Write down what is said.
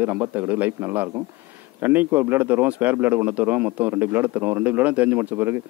ரம்பத்தகடு life நல்லாயிருக்கும். ரன்னிங்க்கு ஒரு blade தருவோம், ஸ்பேர் பிளேடு ஒன்று தருவோம், மொத்தம் 2 பிளேடு தருவோம். 2 பிளேடும் தேஞ்சு முடிச்ச பிறகு.